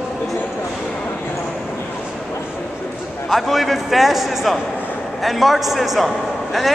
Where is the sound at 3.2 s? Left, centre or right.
Centre.